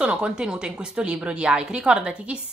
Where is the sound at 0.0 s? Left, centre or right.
Centre.